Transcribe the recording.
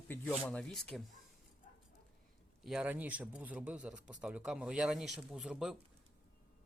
Підйома навіски. Я раніше був зробив, зараз поставлю камеру. Я раніше був зробив.